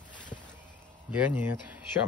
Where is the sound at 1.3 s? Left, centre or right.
Centre.